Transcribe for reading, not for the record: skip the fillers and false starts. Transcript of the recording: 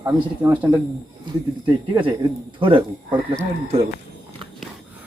আমি সেটা camera standard, ঠিক আছে, এটা ধরে রাখো, ফটো তোলার সময় এটা ধরে রাখো।